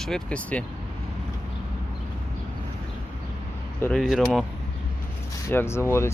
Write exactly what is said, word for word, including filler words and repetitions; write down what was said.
Швидкості. Перевіримо, як заводиться.